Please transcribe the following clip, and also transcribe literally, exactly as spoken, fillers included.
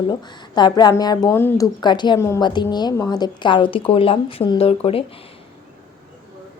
হলো। তারপরে আমি আর বোন ধূপকাঠি আর মোমবাতি নিয়ে মহাদেবকে আরতি করলাম সুন্দর করে।